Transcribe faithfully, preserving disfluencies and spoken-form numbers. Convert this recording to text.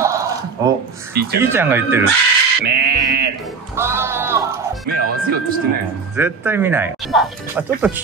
お、ピーちゃんが言ってる。めー。目合わせようとしてない。絶対見ない。あ、ちょっと。